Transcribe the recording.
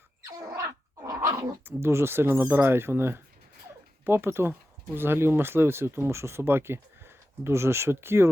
Дуже сильно набирають вони попиту взагалі у мисливців, тому що собаки дуже швидкі.